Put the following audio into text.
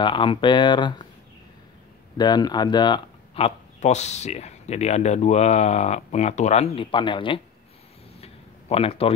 Ampere dan ada Atmos ya. Jadi ada dua pengaturan di panelnya. Konektor.